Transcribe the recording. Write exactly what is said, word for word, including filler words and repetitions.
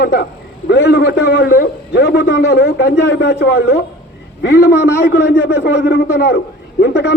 అంట. బ్లేడ్లు కొట్టేవాళ్ళు, జేబు దొంగలు, గంజాయి బ్యాచ్ వాళ్ళు, వీళ్ళు మా నాయకులు అని చెప్పేసి వాళ్ళు తిరుగుతున్నారు. ఇంతకన్నా.